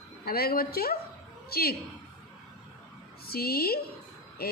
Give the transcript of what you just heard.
अब आएगा बच्चों चिक, CHEEK।